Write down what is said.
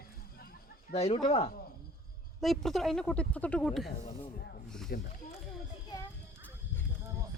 അതിലോട്ട് വാ. ദാ ഇപ്പുറത്തോട്ട് അതിനെ കൂട്ട്, ഇപ്പുറത്തോട്ട് കൂട്ട്. പിടിക്കണ്ട.